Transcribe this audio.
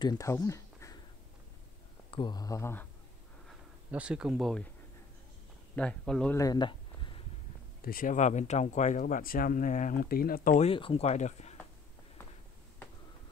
Truyền thống này của giáo sư Công Bồi. Đây có lối lên đây. Thì sẽ vào bên trong quay cho các bạn xem, không tí nữa tối không quay được.